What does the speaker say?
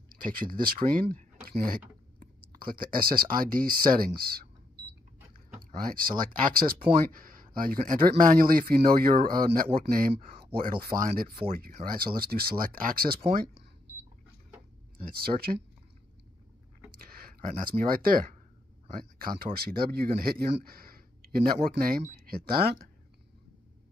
Takes you to this screen. You can click the SSID settings. All right, select access point. You can enter it manually if you know your network name, or it'll find it for you. All right, so let's do select access point. And it's searching. All right, and that's me right there. All right, Contour CW, you're going to hit your network name, hit that.